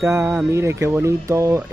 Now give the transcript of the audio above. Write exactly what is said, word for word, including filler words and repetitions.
Mire qué bonito.